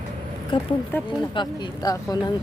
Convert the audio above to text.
Kapunta-punta. Nakakita ako ng